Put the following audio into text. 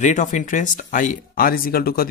Rate of interest IR is equal to कति?